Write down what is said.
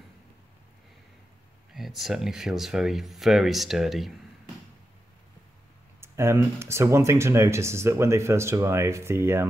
It certainly feels very, very sturdy. So one thing to notice is that when they first arrived, the